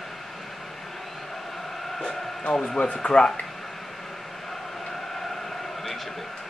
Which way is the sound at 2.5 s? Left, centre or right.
Left.